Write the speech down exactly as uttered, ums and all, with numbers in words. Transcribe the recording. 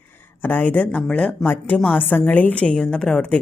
അതായത് നമ്മൾ മറ്റു മാസങ്ങളിൽ ചെയ്യുന്ന പ്രവൃത്തികൾ.